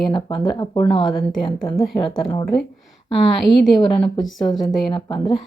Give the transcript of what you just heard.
ಏನಪ್ಪ ಅಂದ್ರೆ ಅಪೂರ್ಣವಾದಂತೆ ಅಂತಂದು ಹೇಳ್ತಾರೆ ನೋಡ್ರಿ. ಈ ದೇವರನ್ನು ಪೂಜಿಸೋದ್ರಿಂದ ಏನಪ್ಪ ಅಂದ್ರೆ.